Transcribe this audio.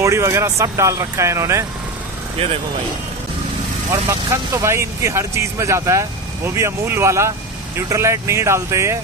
पकौड़ी वगैरह सब डाल रखा है इन्होंने। ये देखो भाई, और मक्खन तो भाई इनकी हर चीज में जाता है, वो भी अमूल वाला, न्यूट्रलाइट नहीं डालते ये।